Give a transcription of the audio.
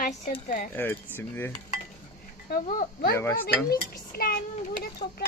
Başladı. Evet, şimdi Baba, Yavaştan. benim hiçbir slime'ım burada toprak.